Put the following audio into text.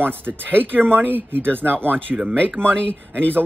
Wants to take your money. He does not want you to make money, and he's a